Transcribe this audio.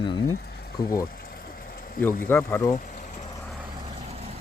그곳, 여기가 바로.